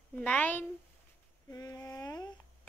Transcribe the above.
9.